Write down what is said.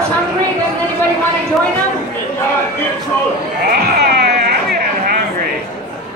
Hungry? Doesn't anybody want to join them? Oh, I'm getting hungry.